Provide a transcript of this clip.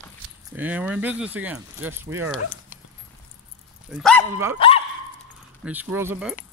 And we're in business again. Yes, we are. Any squirrels about? Any squirrels about?